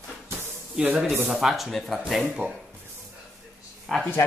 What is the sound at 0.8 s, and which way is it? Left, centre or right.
Speech, centre.